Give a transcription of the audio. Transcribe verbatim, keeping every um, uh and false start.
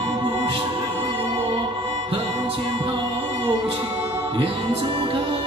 不是我狠心抛弃，远走高。